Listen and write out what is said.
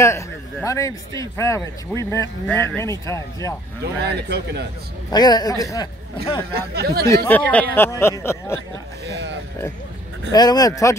My name's Steve Pavich. We met many times, yeah. Don't mind the coconuts. I got. Don't let those scare you. Right here, yeah. Ed, I'm going to talk.